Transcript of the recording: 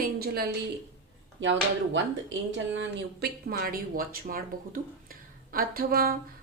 ಏಂಜಲಲ್ಲಿ ಯಾವುದಾದ್ರೂ ಒಂದು ಏಂಜಲ್ನ ನೀವು ಪಿಕ್ ಮಾಡಿ ವಾಚ್ ಮಾಡಬಹುದು, ಅಥವಾ.